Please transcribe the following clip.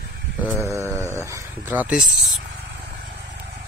Gratis.